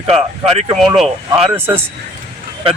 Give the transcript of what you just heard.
కార్యక్రమంలో ఆర్ఎస్ఎస్.